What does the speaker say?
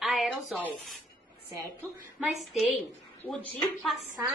aerosol, certo? Mas tem o de passar.